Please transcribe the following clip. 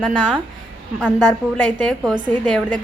మందార పువ్వులు అయితే కోసి దేవుడి దగ్గర.